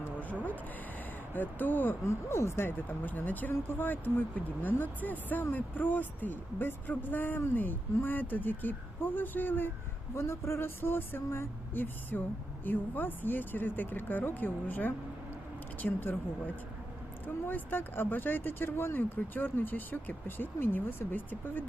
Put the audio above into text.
Розмножувати, то, ну, знаєте, там можна начеренкувати, тому і подібне. Но це самий простий, безпроблемний метод, який положили, воно проросло саме і все. І у вас є через декілька років вже чим торгувати. Тому ось так, а бажаєте червону ікру, чорну чи щуки, пишіть мені в особисті повідомлення.